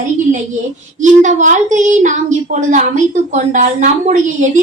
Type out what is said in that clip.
சரியில்லையே, இந்த வாழ்க்கையை நாம் இப்பொழுது அமைத்து கொண்டால் நம்முடைய